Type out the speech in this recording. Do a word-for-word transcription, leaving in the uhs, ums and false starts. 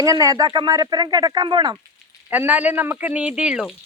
നേതാക്കന്മാരെപ്പരം കിടക്കാൻ പോണം, എന്നാലേ നമുക്ക് നീതിയുള്ളൂ.